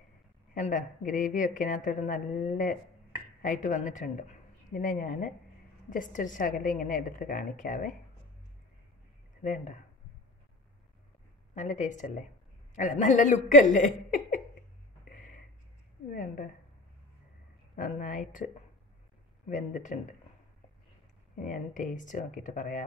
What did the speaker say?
കണ്ടോ, ഗ്രേവിയൊക്കെ ഇതിനകത്തോട്ട് നല്ല ആയിട്ട് വന്നിട്ടുണ്ട്. ഇതിനെ ഞാൻ ജസ്റ്റ് ഒരു ശകലം ഇങ്ങനെ എടുത്ത് കാണിക്കാവേ. ഇത് കണ്ടോ, നല്ല ടേസ്റ്റല്ലേ? അല്ല, നല്ല ലുക്കല്ലേ? ഇത് കണ്ടോ, നന്നായിട്ട് വെന്തിട്ടുണ്ട്. ഞാൻ ടേസ്റ്റ് നോക്കിയിട്ട് പറയാം.